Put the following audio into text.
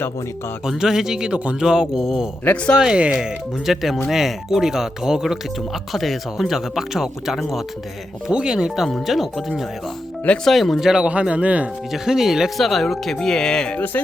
보니까 건조해지기도 건조하고 렉사의 문제 때문에 꼬리가 더 그렇게 좀 악화돼서 혼자 그 빡쳐갖고 자른 것 같은데, 보기에는 일단 문제는 없거든요, 얘가. 렉사의 문제라고 하면은 이제 흔히 렉사가 이렇게 위에.